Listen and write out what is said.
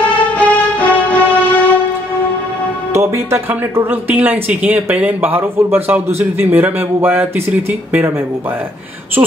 तो अभी तक हमने टोटल 3 लाइन सीखी है। पहली लाइन बहारो फूल बरसाओ, दूसरी थी मेरा महबूब आया, तीसरी थी मेरा महबूब आया। सो